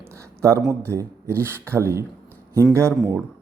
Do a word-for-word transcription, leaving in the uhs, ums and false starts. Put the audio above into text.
তার মধ্যে রিশখালী, হিঙ্গার মোড়।